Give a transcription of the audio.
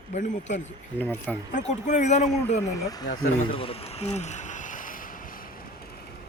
బండి మొత్తానికి. అన్ని మొత్తానికి. మనం కొట్టుకునే విధానం కూడా ఉంటుంది అన్న.